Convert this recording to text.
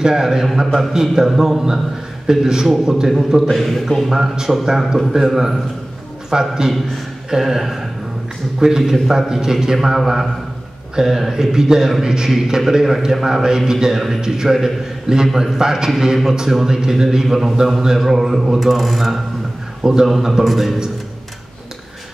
Una partita non per il suo contenuto tecnico, ma soltanto per fatti, quelli che fatti che chiamava epidermici, che Brera chiamava epidermici, cioè le facili emozioni che derivano da un errore o da una prudenza.